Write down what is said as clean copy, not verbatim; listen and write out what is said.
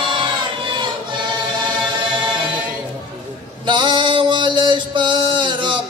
Não olheis para o